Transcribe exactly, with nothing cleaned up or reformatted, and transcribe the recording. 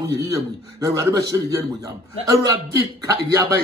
Ahohiahia mu yi, na Awurade bɛhyɛ ne din animuonyam. Awurade ka deɛ aba.